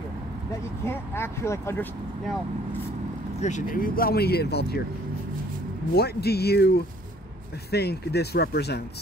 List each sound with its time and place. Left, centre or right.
0.8 s speech: centre
3.3 s speech: left
5.9 s speech: left